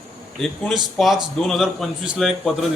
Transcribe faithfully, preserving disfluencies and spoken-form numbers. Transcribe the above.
एकोणीस पाच दोन हजार पंचवीसला एक पत्र.